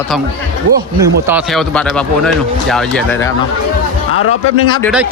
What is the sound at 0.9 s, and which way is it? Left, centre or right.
Speech, centre.